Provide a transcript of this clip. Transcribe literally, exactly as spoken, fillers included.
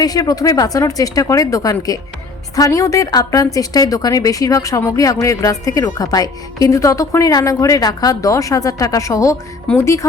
এসে প্রথমে বাঁচানোর চেষ্টা করে দোকানকে। স্থানীয়দের আপ্রাণ চেষ্টায় দোকানের বেশিরভাগ সামগ্রী আগুনের গ্রাস থেকে রক্ষা পায়, কিন্তু ততক্ষণে রান্নাঘরে রাখা দশ হাজার টাকা সহ মুদি।